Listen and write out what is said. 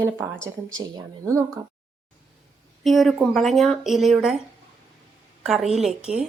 എങ്ങനെ പാചകം ചെയ്യാമെന്ന് നോക്കാം. ഈ ഒരു കുമ്പളങ്ങ ഇലയുടെ കറിയിലേക്ക്